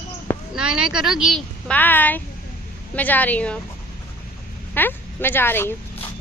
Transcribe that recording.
नहीं नहीं करोगी, बाय, मैं जा रही हूँ। हैं, मैं जा रही हूँ।